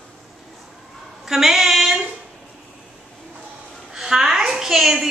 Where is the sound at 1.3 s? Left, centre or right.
Centre.